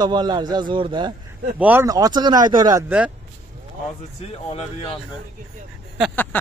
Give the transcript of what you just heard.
Tomonlari zo'rda. Borini ochig'ini aytaveradi-da. Hozirchi oladiganda.